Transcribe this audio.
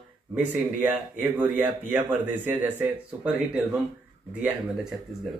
Miss India, ए गोरिया, पिया परदेसिया जैसे सुपरहिट एल्बम दिया है मैंने छत्तीसगढ़।